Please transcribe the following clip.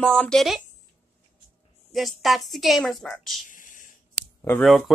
Mom did it. That's the Gamerz merch. Real quick.